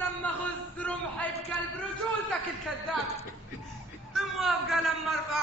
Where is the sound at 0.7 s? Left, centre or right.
Centre.